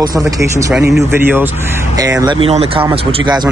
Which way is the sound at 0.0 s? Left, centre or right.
Centre.